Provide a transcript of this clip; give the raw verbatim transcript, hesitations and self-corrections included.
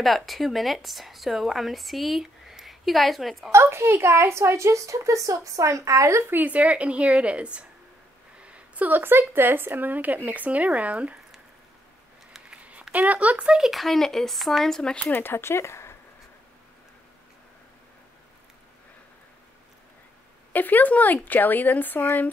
About two minutes, so I'm gonna see you guys when it's all. Okay guys, so I just took the soap slime out of the freezer and here it is. So it looks like this. I'm gonna get mixing it around. And it looks like it kinda is slime, so I'm actually gonna touch it. It feels more like jelly than slime.